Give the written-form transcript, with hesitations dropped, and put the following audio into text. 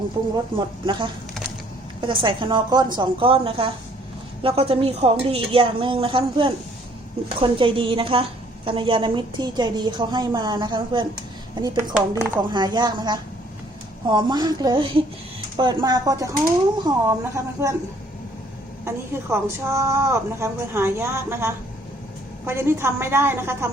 ปรุงรสหมดนะคะ ก็จะใส่คนอร์ก้อนสองก้อนนะคะ แล้วก็จะมีของดีอีกอย่างหนึ่งนะคะเพื่อนๆคนใจดีนะคะกัลยาณมิตรที่ใจดีเขาให้มานะคะเพื่อนๆอันนี้เป็นของดีของหายากนะคะ หอมมากเลย เปิดมาก็จะหอมหอมนะคะเพื่อนๆอันนี้คือของชอบนะคะเพื่อนหายากนะคะ เพราะยันนี่ทำไม่ได้นะคะทำ